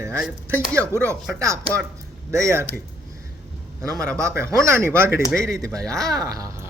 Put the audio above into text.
આ થઈ ગયો પૂરો ફટાફટ દયાથી. અને અમારા બાપે હોનાની પાઘડી પહેરી હતી ભાઈ. હા હા હા.